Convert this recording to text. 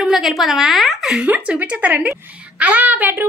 రూమ్లోకి వెళ్ళిపోదామా? చూపించేస్తారండి. అలా బెడ్రూమ్.